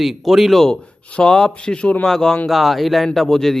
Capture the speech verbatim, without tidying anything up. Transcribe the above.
করিল সব শিশুর মা গঙ্গা, এই লাইনটা বোঝে।